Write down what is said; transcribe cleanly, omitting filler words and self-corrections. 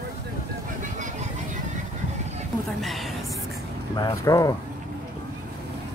With our mask. Mask off.